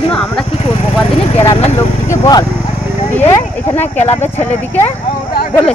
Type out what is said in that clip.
আমরা কি করবো বলদিনি, গ্রামের লোকদিকে বল। দিয়ে এখানে ক্লাবের ছেলেদিকে বলে।